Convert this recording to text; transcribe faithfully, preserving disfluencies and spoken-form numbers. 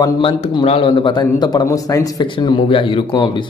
One மந்த்துக்கு முன்னால் வந்து பார்த்தா இந்த படமும் சயின்ஸ் ஃபிக்ஷன் மூவியாக இருக்கும் அப்படின்னு.